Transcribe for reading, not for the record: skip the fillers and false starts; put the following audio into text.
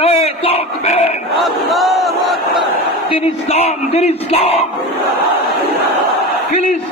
তাকবীর। দিন ইসলাম, দিন ইসলাম।